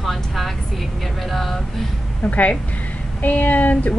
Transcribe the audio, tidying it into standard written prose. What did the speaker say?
Contacts you can get rid of. Okay. And